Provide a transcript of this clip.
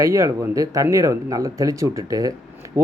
கையளவு வந்து தண்ணீரை வந்து நல்லா தெளித்து விட்டுட்டு.